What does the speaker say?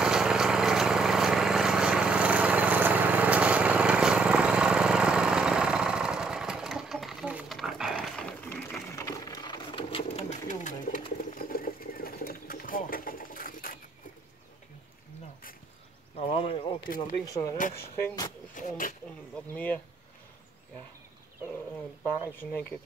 En mijn keel een beetje schor. Nou, waarom ik ook een keer naar links en naar rechts ging, is om wat meer, ja, baantjes in één keer.